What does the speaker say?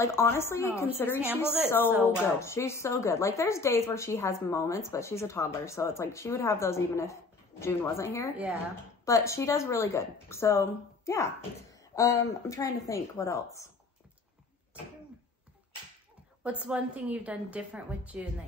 Like, honestly, No, considering she's so good. She's so good. Like, there's days where she has moments, but she's a toddler. So it's like she would have those even if June wasn't here. Yeah. But she does really good. So, yeah. I'm trying to think what else. What's one thing you've done different with June that